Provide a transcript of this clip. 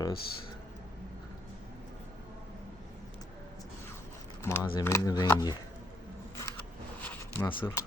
Malzemenin rengi nasıl?